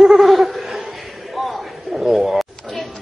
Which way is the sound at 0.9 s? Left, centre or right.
Centre.